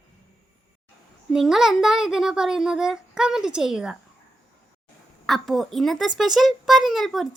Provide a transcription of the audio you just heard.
നിങ്ങൾ എന്താണ് ഇതിനെ പറയുന്നത്? കമൻറ്റ് ചെയ്യുക. അപ്പോൾ ഇന്നത്തെ സ്പെഷ്യൽ പരിഞ്ഞൽ പൊരിച്ച.